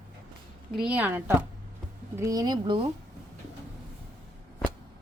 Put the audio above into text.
Green ആണ് കേട്ടോ. Green, blue.